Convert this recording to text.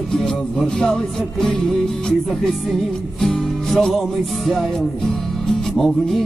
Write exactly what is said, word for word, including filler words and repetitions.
Розгорталися крильми і захисні шоломи сяяли, мов.